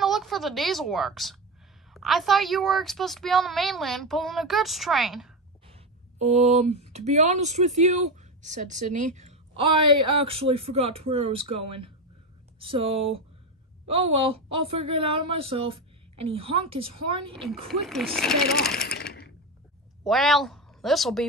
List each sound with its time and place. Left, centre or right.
0.0 s a woman's voice: centre
6.1 s speech: centre
9.7 s speech: right
10.1 s a woman's voice: centre
12.5 s a woman's voice: centre
14.6 s a woman's voice: centre
17.6 s a woman's voice: centre
18.9 s sewing machine: left
20.0 s speech: centre